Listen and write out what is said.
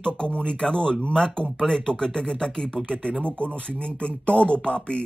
Comunicador más completo que este que está aquí, porque tenemos conocimiento en todo, papi.